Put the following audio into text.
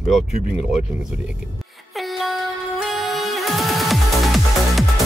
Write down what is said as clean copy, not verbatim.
Ja, Tübingen, Reutlingen, so die Ecke.